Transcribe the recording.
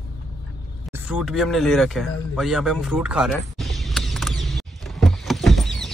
Fruit भी हमने ले रखे हैं और यहाँ पे हम फ्रूट खा रहे हैं।